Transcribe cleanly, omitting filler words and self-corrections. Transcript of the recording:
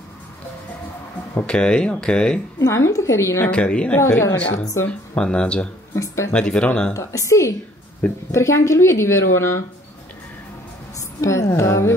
Ok. No, è molto carina. È carina, è carina. Ragazzo. Sì. Mannaggia. Aspetta. Ma è di Verona? Aspetta. Sì, perché anche lui è di Verona. Aspetta,